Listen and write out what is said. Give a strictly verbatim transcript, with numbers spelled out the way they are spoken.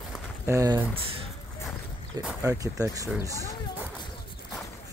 And the architecture is.